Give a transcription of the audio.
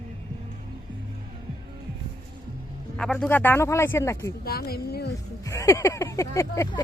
আবার দুগা দানও ফালাইছেন নাকি? দাম এমনি হয়েছে।